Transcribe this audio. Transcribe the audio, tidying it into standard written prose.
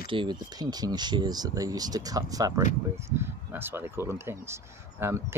Do with the pinking shears that they used to cut fabric with, and that's why they call them pinks.